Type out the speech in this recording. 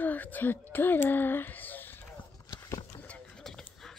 To do this.